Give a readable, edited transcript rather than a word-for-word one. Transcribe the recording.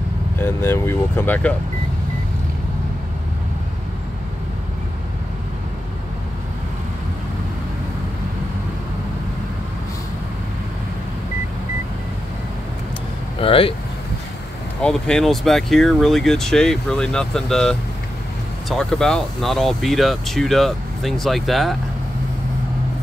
And then we will come back up. All right, all the panels back here, really good shape, really nothing to talk about. Not all beat up, chewed up, things like that.